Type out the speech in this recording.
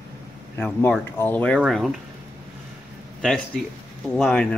And I've marked all the way around. That's the line that